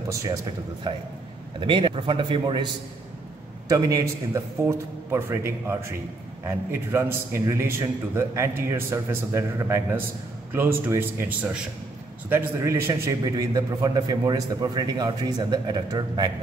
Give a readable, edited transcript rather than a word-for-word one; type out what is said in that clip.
Posterior aspect of the thigh. And the main profunda femoris terminates in the fourth perforating artery, and it runs in relation to the anterior surface of the adductor magnus close to its insertion. So that is the relationship between the profunda femoris, the perforating arteries, and the adductor magnus.